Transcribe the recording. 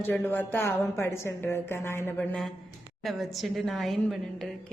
சொல்லிட்டு பார்த்தா அவன் படிச்சுட்டு இருக்கான். நான் என்ன பண்ணேன், வச்சுட்டு நான் அயன் பண்ணிட்டு இருக்கேன்.